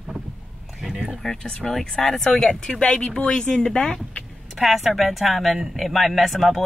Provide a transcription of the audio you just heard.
Me neither. We're just really excited. So we got two baby boys in the back. It's past our bedtime and it might mess them up a little.